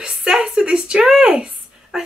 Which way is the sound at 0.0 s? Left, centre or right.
Right.